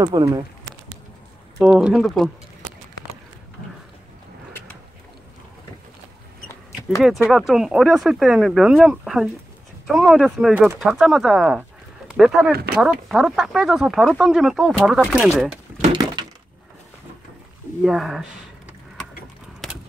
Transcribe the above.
뻔했네. 핸드폰. 이게 제가 좀 어렸을 때 몇 년, 한, 좀만 어렸으면 이거 잡자마자 메탈을 바로 딱 빼줘서 바로 던지면 또 바로 잡히는데. 이야, 씨.